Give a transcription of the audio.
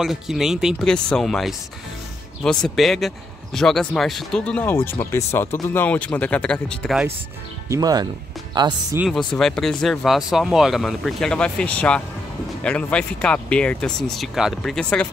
Que nem tem pressão mais. Você pega, joga as marchas tudo na última, pessoal. Tudo na última da catraca de trás. E, mano, assim você vai preservar a sua mola, mano. Porque ela vai fechar. Ela não vai ficar aberta assim, esticada. Porque se ela